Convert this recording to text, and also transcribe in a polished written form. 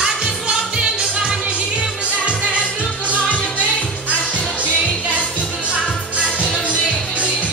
I just walked in to find you here with that sad look upon your face. I should have changed that stupid lock. I should have made you leave.